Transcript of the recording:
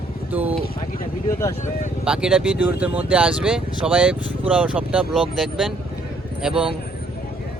তো বাকিটা ভিডিও তো আসবে, বাকিটা ভিডিওর মধ্যে আসবে। সবাই পুরো সবটা ব্লগ দেখবেন এবং।